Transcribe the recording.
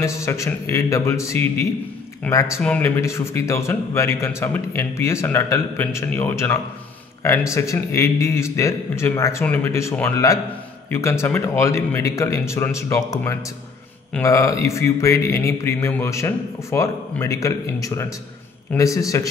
Is section 8CCD, maximum limit is 50,000, where you can submit NPS and Atal Pension Yojana. And section 8D is there, which is maximum limit is 1 lakh. You can submit all the medical insurance documents if you paid any premium version for medical insurance. Next is section